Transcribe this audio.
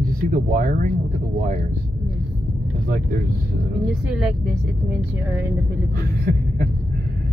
You see the wiring? Look at the wires. Yes. It's like there's... When you see like this, it means you are in the Philippines.